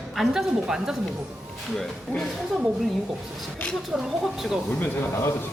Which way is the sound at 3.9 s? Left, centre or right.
Centre.